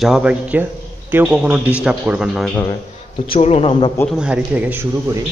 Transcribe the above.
Java পাখিকে কেউ কখনো ডিস্টার্ব করবেন না ওইভাবে। তো চলুন আমরা প্রথম হাঁড়ি থেকে শুরু করি।